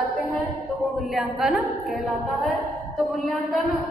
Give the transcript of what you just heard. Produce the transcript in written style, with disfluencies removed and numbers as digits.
हैं तो वो मूल्यांकन कहलाता है। तो मूल्यांकन।